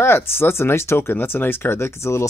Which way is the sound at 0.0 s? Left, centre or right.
Left.